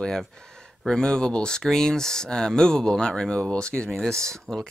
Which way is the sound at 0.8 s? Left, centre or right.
Centre.